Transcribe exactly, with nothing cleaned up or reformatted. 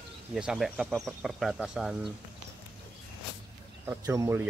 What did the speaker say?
Ya sampai ke perbatasan Rejomulyo.